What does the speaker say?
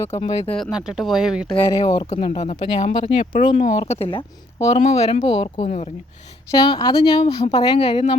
വെക്കുമ്പോൾ ഇത് നട്ടിട്ട് പോയ വീട്ടുകാരെ ഓർക്കുന്നുണ്ടോയെന്ന്. അപ്പോൾ ഞാൻ പറഞ്ഞു എപ്പോഴും ഒന്നും ഓർക്കത്തില്ല, ഓർമ്മ വരുമ്പോൾ ഓർക്കുമെന്ന് പറഞ്ഞു. പക്ഷേ അത് ഞാൻ പറയാൻ കാര്യം,